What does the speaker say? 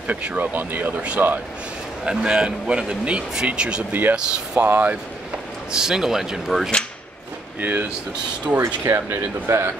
Picture of on the other side. And then one of the neat features of the S5 single engine version is the storage cabinet in the back.